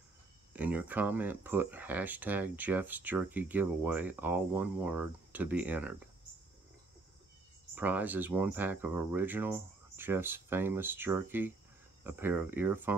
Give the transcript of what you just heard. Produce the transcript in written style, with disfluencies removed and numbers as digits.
In your comment, put hashtag Jeff's Jerky Giveaway, all one word, to be entered. Prize is one pack of original Jeff's Famous Jerky, a pair of earphones.